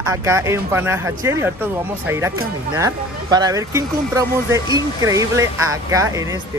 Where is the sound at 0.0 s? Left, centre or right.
Centre.